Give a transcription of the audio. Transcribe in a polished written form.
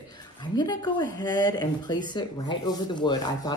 I'm gonna go ahead and place it right over the wood. I thought